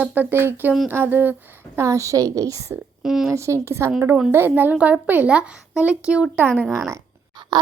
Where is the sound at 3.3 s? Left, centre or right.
Right.